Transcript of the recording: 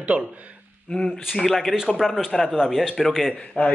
Si la queréis comprar no estará todavía, espero que